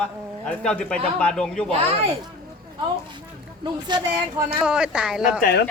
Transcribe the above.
เจ้าจะไปจำปาดงอยู่บ่ ได้เอาหนุ่มเสื้อแดงขอนะ โอ้ยตายแล้ว น้ำใจ